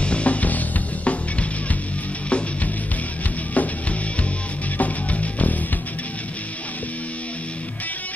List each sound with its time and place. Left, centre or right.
0.0 s music: left
2.2 s music: left
4.7 s music: left